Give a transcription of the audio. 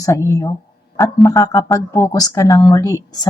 Sa iyo at makakapag-focus ka ng muli sa